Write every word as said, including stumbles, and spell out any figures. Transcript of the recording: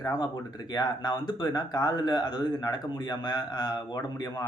Drama போட்டுட்டு இருக்கியா? நான் வந்து இப்போ நான் காலில் அதாவது நடக்க முடியாமல் ஓட முடியாமல்.